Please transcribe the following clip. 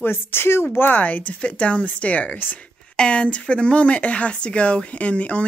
was too wide to fit down the stairs. And for the moment, it has to go in the only